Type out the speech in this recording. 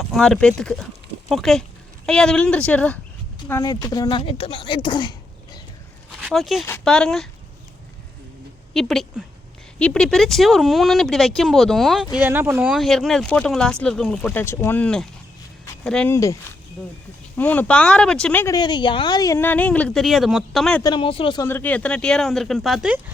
6 பேர்த்துக்கு. ஓகே ஐயா, அது விழுந்துருச்சுடுறா. நானே எடுத்துக்கிறேன், நான் எடுத்துக்கிறேன். ஓகே பாருங்கள், இப்படி இப்படி பிரித்து ஒரு 3ன்னு இப்படி வைக்கும் போதும் இதை என்ன பண்ணுவோம், ஏற்கனவே அது போட்டவங்க லாஸ்ட்டில் இருக்கவங்களுக்கு போட்டாச்சு. 1 2 3. பாரபட்சமே கிடையாது, யார் என்னன்னே எங்களுக்கு தெரியாது. மொத்தமாக எத்தனை மோஸ் ரோஸ் வந்திருக்கு, எத்தனை டியராக வந்திருக்குன்னு பார்த்து.